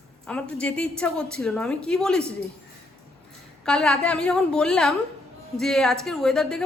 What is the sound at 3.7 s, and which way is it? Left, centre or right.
A woman's voice, centre.